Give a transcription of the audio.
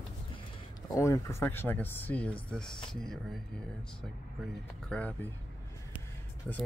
The only imperfection I can see is this seat right here. It's like pretty crappy. This